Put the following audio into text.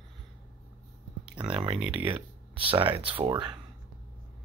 And then we need to get sides 4.